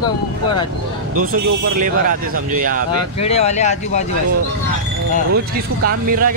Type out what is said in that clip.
ऊपर आते. 200 के ऊपर लेबर आते समझो यहाँ पे. खेड़े वाले, आजू बाजू वाले. तो रोज किसको काम मिल रहा है?